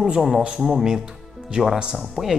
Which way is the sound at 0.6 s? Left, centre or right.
Centre.